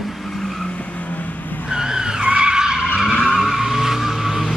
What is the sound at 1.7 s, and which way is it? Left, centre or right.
Skidding, centre.